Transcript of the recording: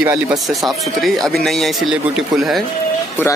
वाली बस से साफ सुथरी, अभी नहीं है इसीलिए ब्यूटीफुल है। पुरानी।